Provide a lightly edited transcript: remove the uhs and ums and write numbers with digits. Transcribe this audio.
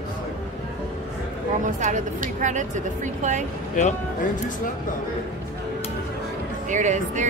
We're almost out of the free credits or the free play. Yep. There it is. There.